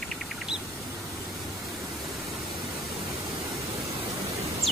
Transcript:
(no speech)